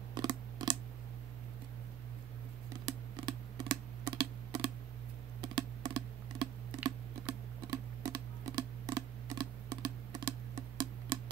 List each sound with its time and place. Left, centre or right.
0.1 s a sound: centre
2.8 s computer keyboard: centre
5.4 s typing: centre